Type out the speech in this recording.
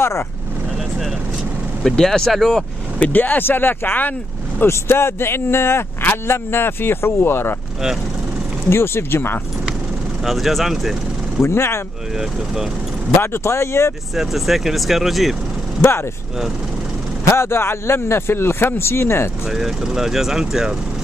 أهلا وسهلا. بدي أسألك عن أستاذ عندنا علمنا في حوارة. يوسف جمعة. هذا جوز عمتي. والنعم. حياك الله. بعده طيب؟ لسه ساكن بسكان رجيب. بعرف. هذا علمنا في الخمسينات. حياك الله، جوز عمتي هذا.